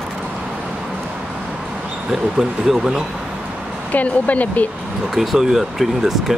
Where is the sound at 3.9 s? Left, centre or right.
Left.